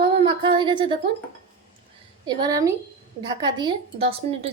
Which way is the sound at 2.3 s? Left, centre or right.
Centre.